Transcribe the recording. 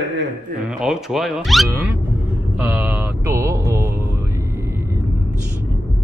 예. 좋아요. 지금 또.